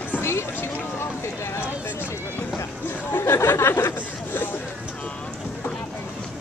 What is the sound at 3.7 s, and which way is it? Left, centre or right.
Chatter, left.